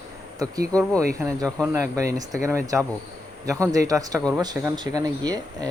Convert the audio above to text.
তো কী করব, এখানে যখন একবার ইনস্টাগ্রামে যাব, যখন যেই টাস্কটা করবো সেখানে গিয়ে।